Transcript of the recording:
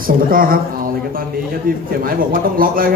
ส่งตะกร้อครับ เอาเลยครับตอนนี้ครับทีมเขียไม้บอกว่าต้องล็อกแล้ว